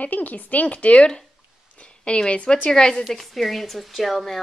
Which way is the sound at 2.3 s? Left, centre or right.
Left.